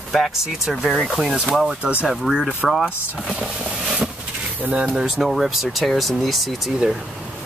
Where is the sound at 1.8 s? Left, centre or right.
Right.